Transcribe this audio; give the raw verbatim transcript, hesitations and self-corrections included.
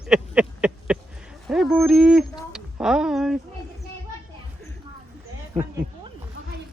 Hey, buddy. Hi.